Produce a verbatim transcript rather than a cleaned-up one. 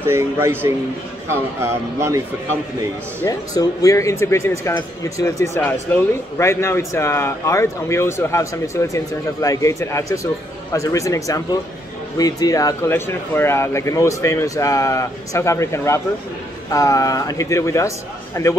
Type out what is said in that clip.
Raising um, money for companies. Yeah, so we're integrating this kind of utilities uh, slowly. Right now it's uh, art, and we also have some utility in terms of like gated access. So as a recent example, we did a collection for uh, like the most famous uh, South African rapper, uh, and he did it with us. And the